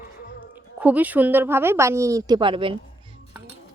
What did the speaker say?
খুবই সুন্দরভাবে বানিয়ে নিতে পারবেন।